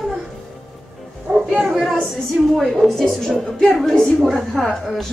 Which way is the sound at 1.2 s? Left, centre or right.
Centre.